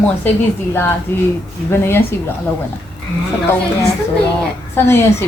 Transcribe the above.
မွန်စိတ်ဖိစီလားဒီဘယ်နှစ်ရက်ရှိပြီတော့အလုပ်ဝင်တာ13ရက်ဆိုတော့12ရက်ရှိ။